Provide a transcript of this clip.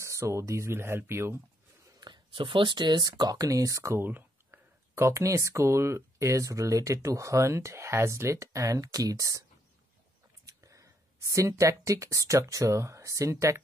So these will help you. So first is Cockney School. Cockney School is related to Hunt, Hazlitt and Keats. Syntactic structure.